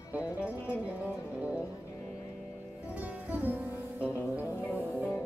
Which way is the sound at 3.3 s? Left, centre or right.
Right.